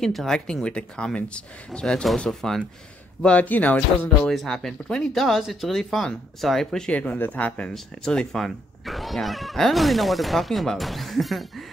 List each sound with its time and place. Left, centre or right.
0.0 s speech: centre
0.5 s speech: centre
3.3 s speech: left
4.3 s speech: centre
6.9 s speech: left
7.7 s speech: centre